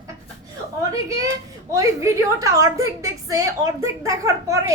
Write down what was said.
অনেকে ওই ভিডিওটা অর্ধেক দেখছে, অর্ধেক দেখার পরে।